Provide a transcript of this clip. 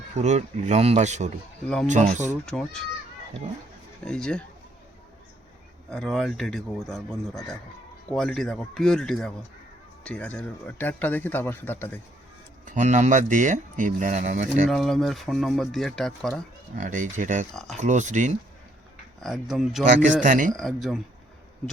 পুরো লম্বা সরু। চোঁচ। লম্বা সরু চোঁচ। এবং এই যে রয়্যাল টেডি কবুতর বন্ধুরা, দেখো কোয়ালিটি দেখো, পিওরিটি দেখো। ঠিক আছে, ট্যাগটা দেখি, তারপর ফেদারটা দেখি। ফোন নাম্বার দিয়ে ইমরান আলমের tag। Imran আলমের ফোন নম্বর দিয়ে ট্যাগ করা। আর এই যেটা ক্লোজ রিং। একদম পাকিস্তানি। একদম।